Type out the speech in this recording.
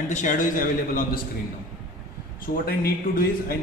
And the shadow is available on the screen now. So what I need to do is I